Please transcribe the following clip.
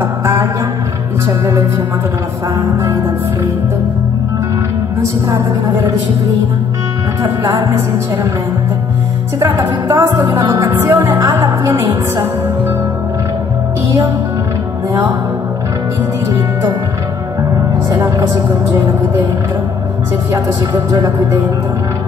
Battaglia, il cervello infiammato dalla fame e dal freddo. Non si tratta di una vera disciplina, a parlarne sinceramente. Si tratta piuttosto di una vocazione alla pienezza. Io ne ho il diritto. Se l'acqua si congela qui dentro, se il fiato si congela qui dentro.